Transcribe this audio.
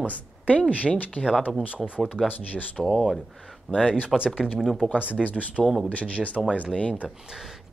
Tem gente que relata algum desconforto gastrodigestório, né? Isso pode ser porque ele diminui um pouco a acidez do estômago, deixa a digestão mais lenta.